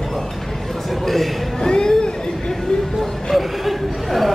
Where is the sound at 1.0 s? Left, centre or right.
Centre.